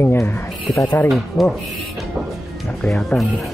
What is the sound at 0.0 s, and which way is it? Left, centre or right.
Speech, left.